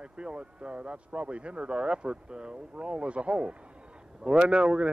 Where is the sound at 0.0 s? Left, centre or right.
Centre.